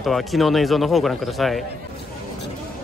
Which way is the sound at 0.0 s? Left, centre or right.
Centre.